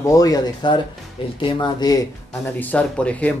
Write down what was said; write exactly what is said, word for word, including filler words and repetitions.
Voy a dejar el tema de analizar, por ejemplo,